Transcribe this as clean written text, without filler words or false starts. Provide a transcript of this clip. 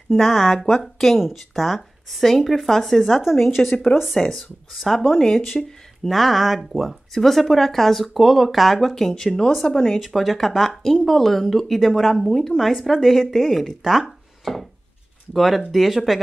Na água quente, tá? Sempre faça exatamente esse processo, o sabonete na água. Se você por acaso colocar água quente no sabonete, pode acabar embolando e demorar muito mais para derreter ele, tá? Agora deixa eu pegar